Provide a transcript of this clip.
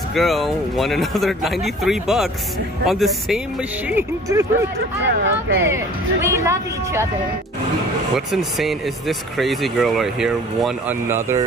Girl won another 93 bucks on the same machine, dude. I love it. We love each other. What's insane is this crazy girl right here won another